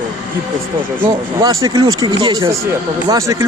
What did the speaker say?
Гибкость тоже очень Ну, важна. Ваши клюшки где По сейчас? Высоте, по высоте. Ваши.